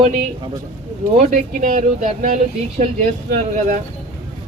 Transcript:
Road ఎక్కినారు, ధర్నాలు దీక్షలు చేస్తున్నారు కదా.